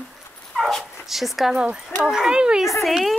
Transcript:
She's got a... Oh, hey, Reese.